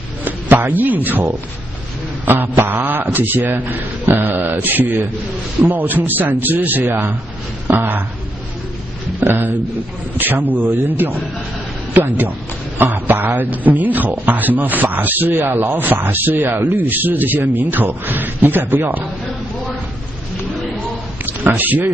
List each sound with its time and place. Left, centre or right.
0.2 s a man's voice: right
9.2 s a man's voice: right
21.3 s speech: right